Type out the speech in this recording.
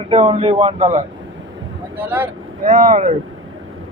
Only $1. $1? Yeah.